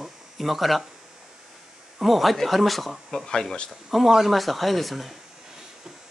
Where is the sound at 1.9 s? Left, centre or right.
Centre.